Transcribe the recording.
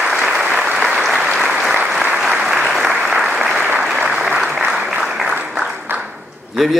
Եւ։